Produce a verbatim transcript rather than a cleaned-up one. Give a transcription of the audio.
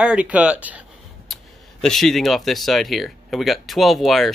I already cut the sheathing off this side here, and we got twelve wires.